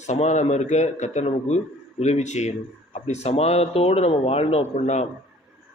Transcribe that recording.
சமாதானமாக இருக்க கர்த்தர் நமக்கு உதவி செய்யணும். அப்படி சமாதானத்தோடு நம்ம வாழ்ந்தோம் அப்படின்னா.